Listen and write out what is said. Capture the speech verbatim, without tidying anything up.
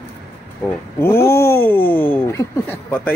Oh. Ooh! Patay.